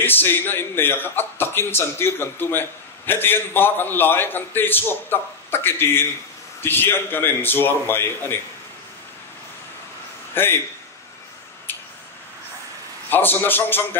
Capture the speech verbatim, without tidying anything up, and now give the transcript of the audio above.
Seina in nei kha atakin chantir kan tume hetian ma kan lai kan te chuak tak taketin ti hian kan en zuar mai ani. Hei harsana sang sang.